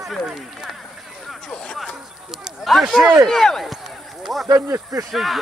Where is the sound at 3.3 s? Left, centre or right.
Centre.